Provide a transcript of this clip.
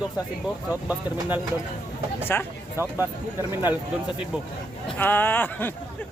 Sa Cebu, South Bus Terminal doon. Sa? South Bus Terminal doon sa Cebu. Ah.